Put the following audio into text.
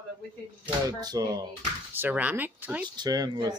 Yeah, it's ceramic type? It's tin with.